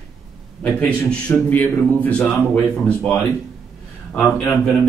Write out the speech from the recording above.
My patient shouldn't be able to move his arm away from his body. And I'm going to